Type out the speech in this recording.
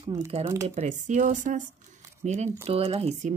Como quedaron de preciosas. Miren, todas las hicimos.